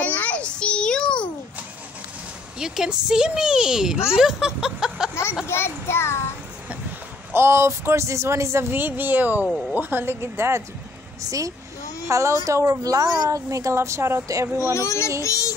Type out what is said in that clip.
Can I see you? You can see me. Look. Not get that. Oh, of course, this one is a video. Look at that. See? Hello to our vlog. Mega love shout out to everyone of it.